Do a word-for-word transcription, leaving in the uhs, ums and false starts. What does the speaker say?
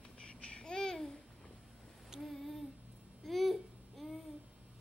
Mm. Mm. Mm. Mm.